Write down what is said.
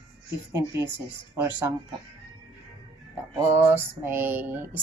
15 pieces or 10. Tapos, may